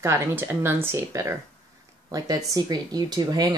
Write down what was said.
God, I need to enunciate better. Like that secret YouTube hangout.